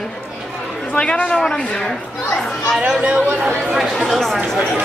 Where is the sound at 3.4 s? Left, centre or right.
Centre.